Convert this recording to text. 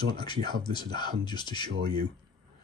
Don't actually have this at hand just to show you.